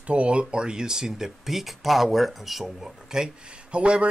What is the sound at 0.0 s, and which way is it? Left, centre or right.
Speech, right.